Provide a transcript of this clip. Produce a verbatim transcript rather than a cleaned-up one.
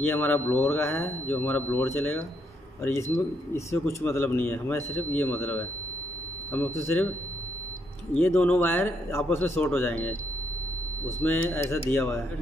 ये हमारा ब्लोअर का है, जो हमारा ब्लोअर चलेगा, और इसमें इससे कुछ मतलब नहीं है, हमें सिर्फ ये मतलब है। हम उसको सिर्फ ये दोनों वायर आपस में शॉर्ट हो जाएंगे, उसमें ऐसा दिया हुआ है।